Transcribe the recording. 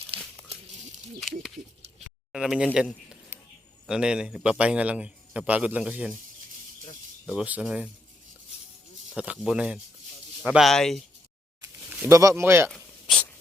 Ano namin yan dyan. Ano na yan eh, nagpapahinga lang eh. Napagod lang kasi yan eh. Tapos ano yan. Tatakbo na yan. Bye-bye! Ibaba mo kaya.